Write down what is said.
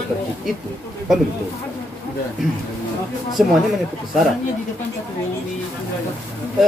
Seperti itu, kan begitu. Semuanya menyangkut syarat.